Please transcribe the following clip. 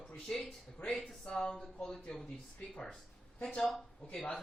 Appreciate the great sound quality of these speakers. 됐죠? 오케이, 마지막.